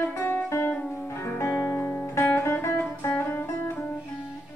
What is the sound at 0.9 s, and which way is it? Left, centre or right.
Music, left.